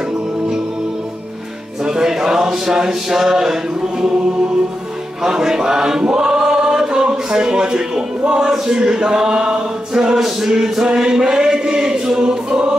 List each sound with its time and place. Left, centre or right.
1.9 s speech: centre
5.2 s choir: centre
8.3 s chant: right